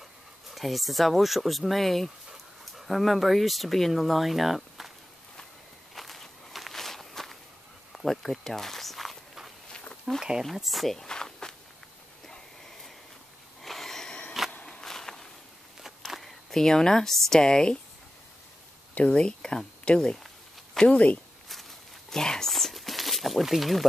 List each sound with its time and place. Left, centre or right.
0.5 s speech: centre
5.9 s walk: centre
10.1 s speech: centre
10.4 s speech: centre
11.1 s walk: centre
13.6 s a sound: centre
14.7 s walk: centre
16.1 s speech: centre
18.9 s speech: left
22.1 s speech: centre
22.5 s a sound: centre